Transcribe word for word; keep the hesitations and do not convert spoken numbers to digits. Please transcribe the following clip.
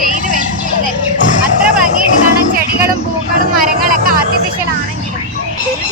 ചെയ്ത് വെച്ചിട്ടുള്ളത്. അത്ര ഭംഗിയുണ്ട് കാണാൻ. ചെടികളും പൂക്കളും മരങ്ങളൊക്കെ ആർട്ടിഫിഷ്യൽ ആണെങ്കിലും.